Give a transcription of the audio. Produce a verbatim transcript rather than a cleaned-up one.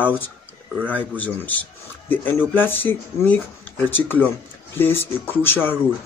Ribosomes. The endoplasmic reticulum plays a crucial role.